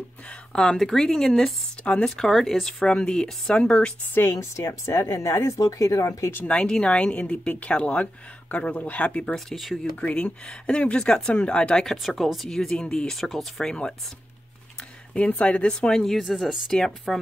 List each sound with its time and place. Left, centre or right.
0.3 s a sound: centre
0.7 s speech: centre
1.8 s speech: left
2.0 s speech: centre
2.9 s speech: centre
4.1 s speech: left
6.4 s speech: left
9.2 s speech: centre
9.9 s speech: left
11.9 s speech: centre
13.1 s speech: centre
15.1 s speech: left
16.0 s speech: centre